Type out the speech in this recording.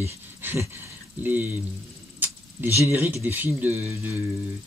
Les génériques des films de.